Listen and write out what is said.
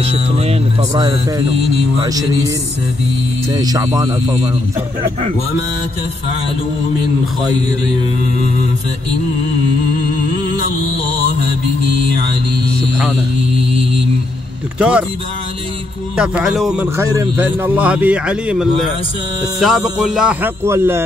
2 فبراير 2020، 2 شعبان 1445. وما تفعلوا من خير فإن الله به عليم. سبحانه. دكتور، تفعلوا من خير فإن الله به عليم، السابق واللاحق ولا؟